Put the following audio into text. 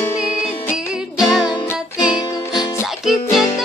Di dalam hatiku sakitnya.